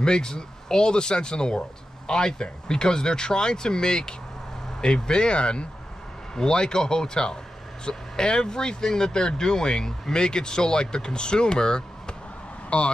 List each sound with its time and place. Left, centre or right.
0.0 s speech: centre